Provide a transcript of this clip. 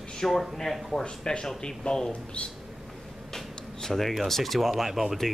Short neck horse specialty bulbs. So there you go, 60 watt light bulb will do.